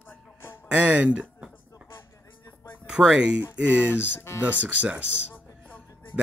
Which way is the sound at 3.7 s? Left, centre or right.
Left.